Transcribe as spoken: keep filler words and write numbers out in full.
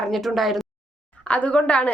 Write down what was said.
പറഞ്ഞിട്ടുണ്ടായിരുന്നു. അതുകൊണ്ടാണ്.